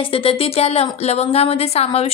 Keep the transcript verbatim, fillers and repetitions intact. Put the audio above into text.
असते तर ती त्या लव लवंगामध्ये समाविष्ट.